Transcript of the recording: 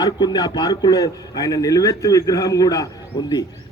Park ఉంది. ఆ పార్కులో ఆయన నిలువెత్తు విగ్రహం కూడా ఉంది.